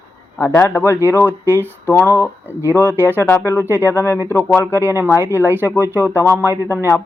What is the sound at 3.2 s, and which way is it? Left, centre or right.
Speech, left.